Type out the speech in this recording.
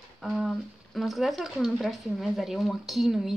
Mă scuzați că acum nu prea filmez, dar eu mă chinui.